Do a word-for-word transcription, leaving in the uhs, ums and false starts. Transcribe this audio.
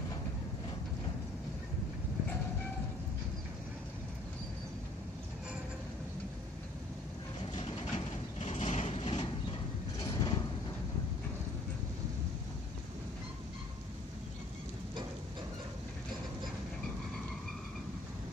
(no speech)